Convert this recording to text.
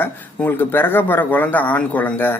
உங்களுக்கு பிறக்க போகிற குழந்தை ஆண் குழந்தை.